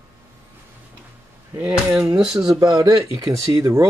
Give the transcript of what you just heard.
And this is about it. You can see the roll.